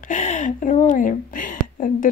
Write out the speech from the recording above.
المهم.